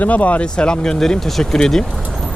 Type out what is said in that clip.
Bari selam göndereyim, teşekkür edeyim.